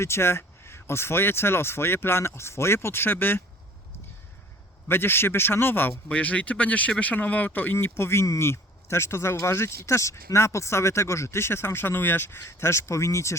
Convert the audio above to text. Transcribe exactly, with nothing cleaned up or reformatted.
Życie, o swoje cele, o swoje plany, o swoje potrzeby. Będziesz siebie szanował, bo jeżeli ty będziesz siebie szanował, to inni powinni też to zauważyć i też na podstawie tego, że ty się sam szanujesz, też powinni cię.